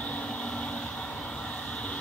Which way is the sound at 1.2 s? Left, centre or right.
Centre.